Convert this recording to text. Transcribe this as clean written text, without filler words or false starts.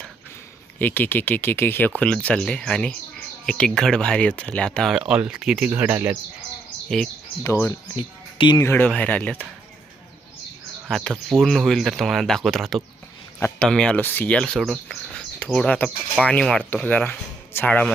एक एक एक एक एक एक हे खुलत चालले आणि एक एक घड बाहेर येत चालले. आता ऑल किती घड आल्यात? एक, दोन आणि तीन घडं बाहेर आल्यात. आता पूर्ण होईल तर तुम्हाला दाखवत राहतो. आत्ता मी आलो सियाला सोडून. थोडं आता पाणी मारतो जरा झाडामध्ये.